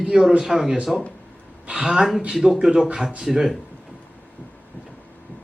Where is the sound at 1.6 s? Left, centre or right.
Centre.